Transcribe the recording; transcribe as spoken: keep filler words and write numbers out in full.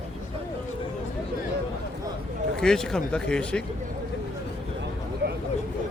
개회식 합니다. 개회식.